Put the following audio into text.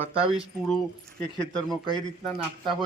બતાવીશ પૂરું કે ખેતરમાં કઈ રીતના નાખતા હોય.